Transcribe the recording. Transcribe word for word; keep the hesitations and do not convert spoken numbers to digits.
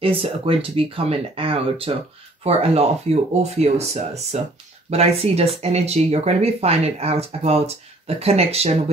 Is going to be coming out for a lot of you Ophiuchus. But I see this energy, you're going to be finding out about the connection.